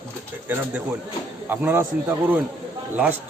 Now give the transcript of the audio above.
এরা দেখুন, আপনারা চিন্তা করুন, লাস্ট।